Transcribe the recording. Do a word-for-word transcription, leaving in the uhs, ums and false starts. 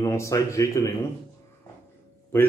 Não sai de jeito nenhum. Pois